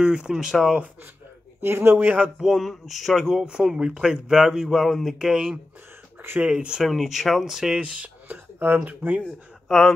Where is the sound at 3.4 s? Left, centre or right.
Centre.